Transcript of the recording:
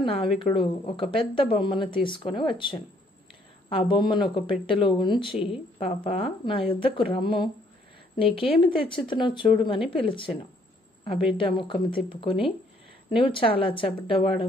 నావికుడు ఒక పెద్ద బొమ్మను తీసుకొని వచ్చాను. ఆ బొమ్మను ఒక పెట్టెలో ఉంచి, పాప నా యొద్దకు రమ్ము, నీకేమి తెచ్చితునో చూడుమని పిలిచెను. ఆ బిడ్డ ముఖం తిప్పుకొని, నీవు చాలా చెడ్డవాడు.